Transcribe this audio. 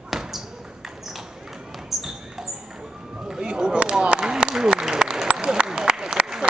哎，好波啊！